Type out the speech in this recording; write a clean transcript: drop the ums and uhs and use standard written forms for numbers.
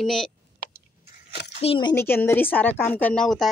3 महीने के अंदर ही सारा काम करना होता है।